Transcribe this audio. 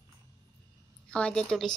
Oh, ada tulisan.